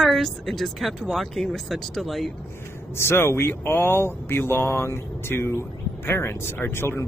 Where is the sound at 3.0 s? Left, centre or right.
Left.